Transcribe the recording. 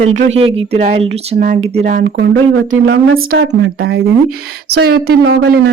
ಎಲ್ಲರೂ ಹೇಗಿದ್ದೀರಾ? ಎಲ್ಲರೂ ಚೆನ್ನಾಗಿದ್ದೀರಾ ಅನ್ಕೊಂಡು ಇವತ್ತಿನ ವ್ಲಾಗ್ನ ಸ್ಟಾರ್ಟ್ ಮಾಡ್ತಾ ಇದ್ದೀನಿ. ಸೊ ಇವತ್ತಿನ ವ್ಲಾಗಲ್ಲಿ ನಾನು